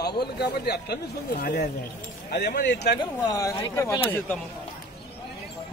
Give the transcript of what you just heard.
వాళ్ళు కాబట్టి అట్లా అదేమో ఎట్లా అంటే వాపస్ ఇస్తాము.